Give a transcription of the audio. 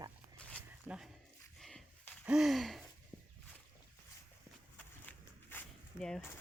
เนาะ เดี๋ยว